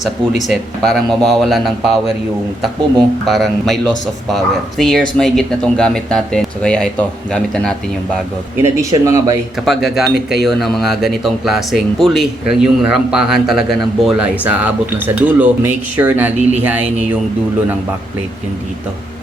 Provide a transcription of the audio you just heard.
Sa pulley set, parang mawawala ng power yung takbo mo, parang may loss of power. 3 years mahigit na tong gamit natin. So kaya ito, gamit na natin yung bago. In addition mga bay, kapag gagamit kayo ng mga ganitong klaseng pulley, yung rampahan talaga ng bola is aabot na sa dulo, make sure na lilihain niyo yung dulo ng backplate, yung dito.